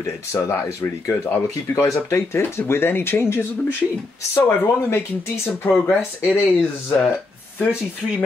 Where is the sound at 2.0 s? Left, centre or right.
Left.